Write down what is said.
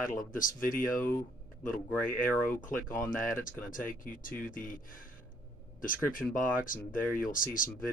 Title of this video, little gray arrow, click on that. It's going to take you to the description box, and there you'll see some